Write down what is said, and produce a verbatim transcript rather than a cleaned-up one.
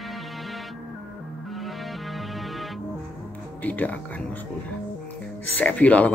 Tidak akan bosku ya. Sevilla.